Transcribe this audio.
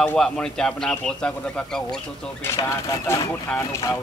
วะ มุนิ จาปนาโภ สะกุณัพพะโห สุโสเปตา กตัง พุทธานุภาเ